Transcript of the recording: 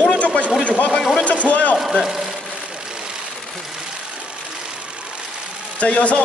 오른쪽 봐주시고 오른쪽 정확하게 오른쪽 좋아요. 네. 자, 이어서.